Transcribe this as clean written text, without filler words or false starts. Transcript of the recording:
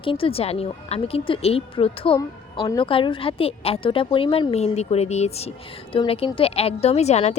কিন্তু জানিও। আমি কিন্তু এই প্রথম অন্য কারুর হাতে এতটা পরিমাণ মেহেন্দি করে দিয়েছি, তোমরা কিন্তু একদমই জানাতে।